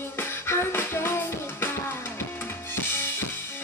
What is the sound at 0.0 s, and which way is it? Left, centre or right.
Music, left.